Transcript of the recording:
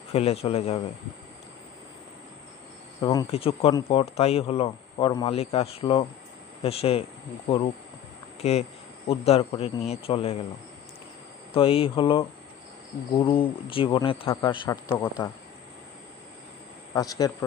ফেলে চলে যাবে। এবং কিছুক্ষণ পর তাই হলো, ওর মালিক আসলো, এসে গরুকে উদ্ধার করে নিয়ে চলে গেল। তো এই হলো গুরু জীবনে থাকার সার্থকতা। আজকের।